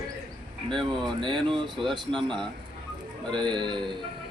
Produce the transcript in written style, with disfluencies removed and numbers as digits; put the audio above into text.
నేను సుదర్శన్ అన్న మరి.